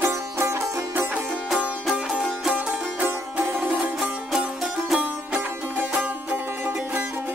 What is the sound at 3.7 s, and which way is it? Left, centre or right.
Music, centre.